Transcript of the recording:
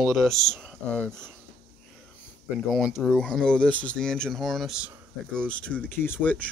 All of this I've been going through. I know this is the engine harness that goes to the Keyswitch.